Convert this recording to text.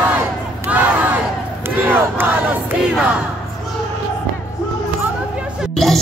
Freiheit für Palästina!